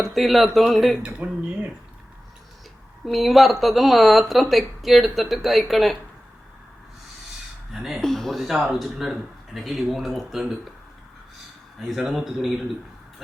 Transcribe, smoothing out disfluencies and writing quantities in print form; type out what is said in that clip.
നിവർത്തിയില്ലാത്തോണ്ട് മീൻ വറുത്തത് മാത്രം തെക്കി എടുത്തിട്ട് കഴിക്കണേ. ഞാനേ കുറച്ച് ചാറ് വെച്ചിട്ടുണ്ടായിരുന്നു. എന്റെ കിളി പോണ്ട് മൊത്തം ഉണ്ട്. നൈസായിട്ട് മൊത്തം തുടങ്ങിയിട്ടുണ്ട്.